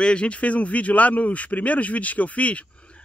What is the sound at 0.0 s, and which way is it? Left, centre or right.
Speech, left.